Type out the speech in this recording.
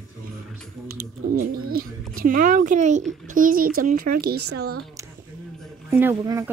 Yummy. Tomorrow, can I please eat some turkey, Stella? No, we're gonna go.